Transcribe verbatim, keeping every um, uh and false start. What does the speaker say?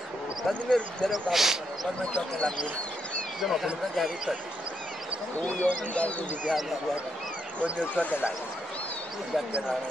Bandimir jere ka ba ma chokela mir. Kan jari tot. Uyo ni ba lu di biala biala. Onyo chokela.